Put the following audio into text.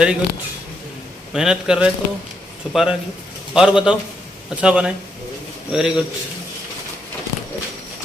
Very good, मेहनत कर रहे तो छुपा रहा क्यों? और बताओ, अच्छा बनाए, वेरी गुड।